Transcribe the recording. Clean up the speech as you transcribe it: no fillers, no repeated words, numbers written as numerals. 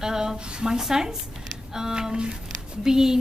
My sons being.